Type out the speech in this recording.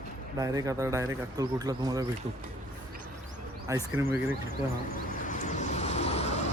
Direct आता direct अक्कलकोटला तुम्हाला भेटू. आईस्क्रीम वगैरे खातो हा.